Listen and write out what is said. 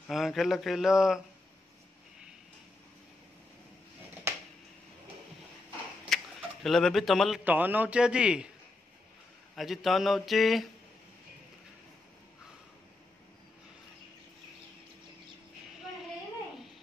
ହଁ, ଖେଲ ଖେଲ। ଖେଲ ବେବି, ତମର ଟର୍ନ ହଉଛି ଆଜି। ଆଜି ଟର୍ନ ହଉଛି।